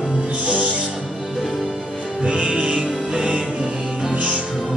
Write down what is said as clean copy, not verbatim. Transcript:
Piling me.